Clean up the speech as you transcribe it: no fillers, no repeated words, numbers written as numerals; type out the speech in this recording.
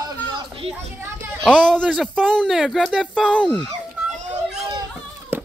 Oh, there's a phone there. Grab that phone.